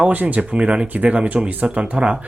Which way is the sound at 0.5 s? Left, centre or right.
Right.